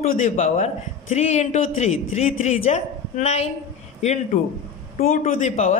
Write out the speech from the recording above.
To the power 3 into 3, 3 3 za 9 into 2 to the power.